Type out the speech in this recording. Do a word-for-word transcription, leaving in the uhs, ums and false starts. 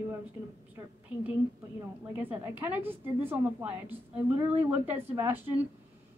I was gonna start painting, but you know, like I said, I kinda just did this on the fly. I just, I literally looked at Sebastian.